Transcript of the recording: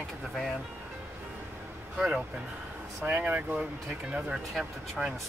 Get the van hood open. So I am going to go out and take another attempt at trying to